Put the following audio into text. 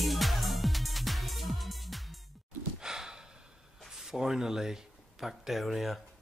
Finally, back down here.